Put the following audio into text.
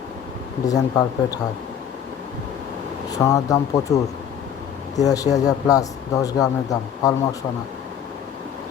Design perfect হয়। সোনার দাম প্রচুর, 83,000 প্লাস 10 গ্রামের দাম, হলমার্ক সোনা।